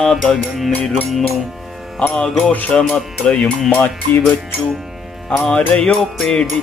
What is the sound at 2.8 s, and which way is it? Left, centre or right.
Music, centre.